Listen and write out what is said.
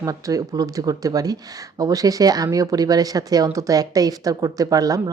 একমাত্র উপলব্ধি করতে পারি। অবশেষে আমিও পরিবারের সাথে অন্তত একটা ইফতার করতে পারলাম।